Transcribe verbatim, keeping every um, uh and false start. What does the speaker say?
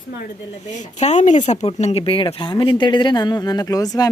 ಮಾಡುದೆಲ್ಲ ಬೇಡ. Family support ನನಗೆ ಬೇಡ. ಫ್ಯಾಮಿಲಿ ಅಂತ ಹೇಳಿದರೆ ನಾನು ನನ್ನ ಕ್ಲೋಸ್ ಫ್ಯಾಮಿಲಿ.